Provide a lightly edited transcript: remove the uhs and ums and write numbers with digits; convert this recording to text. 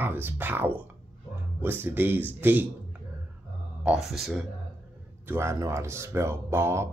Is power. What's today's date, officer? Do I know how to spell Bob?